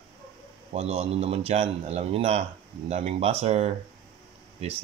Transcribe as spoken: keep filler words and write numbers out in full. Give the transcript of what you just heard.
Kung ano-ano naman dyan. Alam nyo na, ang daming basher. Please.